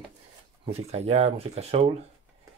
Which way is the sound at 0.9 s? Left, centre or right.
Right.